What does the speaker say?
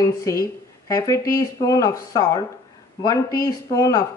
Seed, half a teaspoon of salt, 1 teaspoon of